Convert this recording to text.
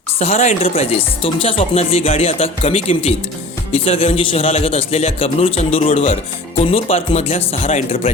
सहारा enterprises, तुमच्या स्वप्नातली गाडी आता कमी किमतीत. इचलकरंजी शहरालगत असलेल्या कबनूर चंदूर रोडवर कोन्नूर पार्कमधल्या सहारा एंटरप्राइजेस.